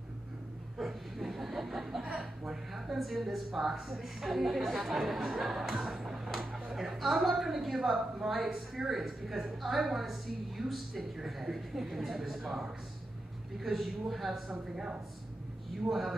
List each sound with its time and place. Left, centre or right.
0.7 s chuckle: centre
2.1 s a woman's voice: centre
14.5 s speech: centre
15.9 s a woman's voice: centre